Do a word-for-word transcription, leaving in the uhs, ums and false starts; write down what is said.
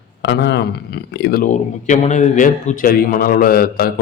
ஆனால் இதில் ஒரு முக்கியமான இது வேர்பூச்சி அதிகமான அளவில் தாக்கும்.